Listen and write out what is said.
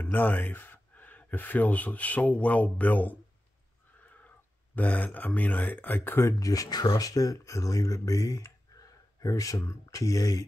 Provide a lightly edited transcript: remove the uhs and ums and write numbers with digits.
Knife. It feels so well built that, I mean, I could just trust it and leave it be. Here's some T8.